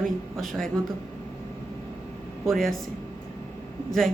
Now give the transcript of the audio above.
আমি অসহায়ের মতো পড়ে আছি। যাই।